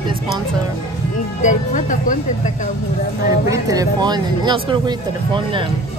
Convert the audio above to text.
The sponsor. Ari gufata content akankuramo. Ari kuri telefone nyose, uri kuri telefone.